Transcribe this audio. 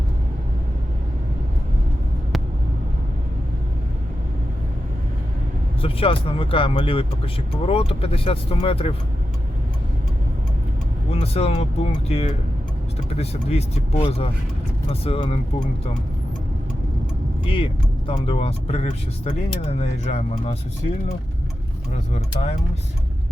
Завчасно вмикаємо лівий показчик повороту 50-100 метрів. У населеному пункті 150-200 поза населеним пунктом. І там, де у нас приривчаста лінія, не наїжджаємо на суцільну, розвертаємось.